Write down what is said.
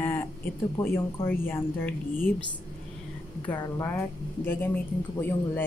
Ito po yung coriander leaves, garlic. Gagamitin ko po yung